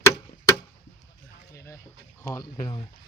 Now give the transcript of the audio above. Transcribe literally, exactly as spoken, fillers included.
เทเลย ฮ้อนพี่น้อง.